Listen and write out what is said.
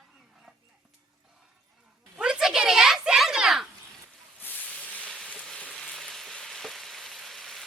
புளிச்சக்கீரையை சேர்க்கலாம்.